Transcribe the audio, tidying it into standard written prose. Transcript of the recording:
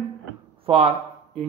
For.